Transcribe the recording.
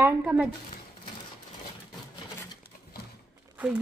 का मैं तो।